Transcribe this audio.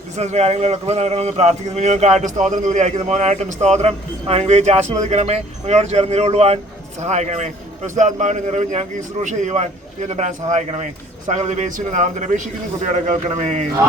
Business കാര്യങ്ങളിലൊക്കെ കൃപ നൽകണമെന്ന് പ്രാർത്ഥിക്കുന്നു. കുഞ്ഞുങ്ങൾക്കായിട്ട് സ്തോത്രം. ദൂരെ അയക്കുന്ന മോനായിട്ടും സ്തോത്രം. അനുഗ്രഹിച്ച് ആശീർവദിക്കണമേ. അങ്ങയോട് ചേർന്ന് നിലകൊള്ളുവാൻ സഹായിക്കണമേ. പരിശുദ്ധാത്മാവിന്റെ നിറവിൽ ഞങ്ങൾക്ക് ഈ ശുശ്രൂഷ ചെയ്യുവാൻ ദൈവം സഹായിക്കണമേ. സകല യേശുവിന്റെ നാമത്തിൽ അപേക്ഷിക്കുന്നു, കൃപയോടെ കേൾക്കണമേ.